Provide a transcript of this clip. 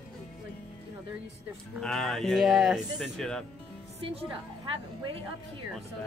Like, you know, they're used to their school bag. Yeah, Yes. Yeah, cinch it up. Cinch it up. Have it way up here so